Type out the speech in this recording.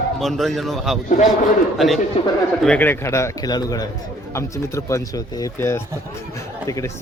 मनोरंजन हा उद्देश आणि वेगळे खेळाडू घडावे. आमचे मित्र पंच होते, API असतात तिकडे.